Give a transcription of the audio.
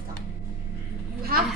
You have.